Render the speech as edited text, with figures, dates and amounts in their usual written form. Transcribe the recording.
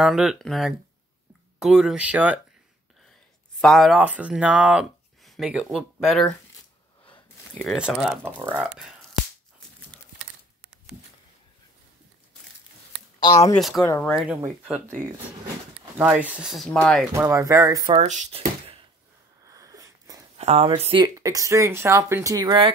Around it, and I glued him shut. Filed off his knob, make it look better. Get rid of some of that bubble wrap. I'm just going to randomly put these. Nice. This is one of my very first. It's the Extreme Chomping T-Rex.